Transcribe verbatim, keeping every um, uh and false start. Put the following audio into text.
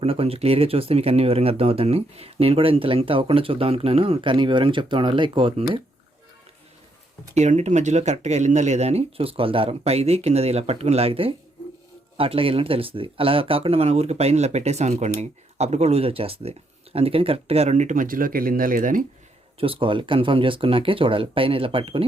కొంచెం క్లియర్గా చూస్తే మీకు అన్ని వివరంగా అర్థమవుతుంది. నేను కూడా ఇంత లెంగ్త్ అవ్వకుండా చూద్దాం అనుకున్నాను, కానీ వివరంగా చెప్తూ ఉండడం వల్ల ఎక్కువ అవుతుంది. ఈ రెండింటి మధ్యలో కరెక్ట్గా వెళ్ళిందా లేదా అని చూసుకోవాలి. దారం పైది కిందది ఇలా పట్టుకుని లాగితే అట్లా వెళ్ళినట్టు తెలుస్తుంది. అలా కాకుండా మన ఊరికి పైన ఇలా పెట్టేసాం అనుకోండి, అప్పుడు కూడా లూజ్ వచ్చేస్తుంది. అందుకని కరెక్ట్గా రెండింటి మధ్యలోకి వెళ్ళిందా లేదా అని చూసుకోవాలి. కన్ఫర్మ్ చేసుకున్నాకే చూడాలి. పైన ఇలా పట్టుకుని.